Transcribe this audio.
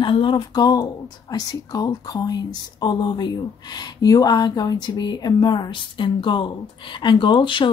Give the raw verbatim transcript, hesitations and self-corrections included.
A lot of gold. I see gold coins all over you. You are going to be immersed in gold, and gold shows.